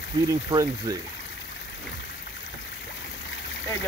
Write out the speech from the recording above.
Feeding frenzy. Hey